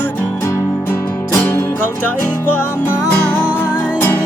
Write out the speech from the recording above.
จึงเข้าใจความหมาย